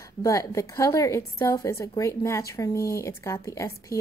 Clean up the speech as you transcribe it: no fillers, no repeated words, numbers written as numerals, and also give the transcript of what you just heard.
But the color itself is a great match for me. It's got the SPF.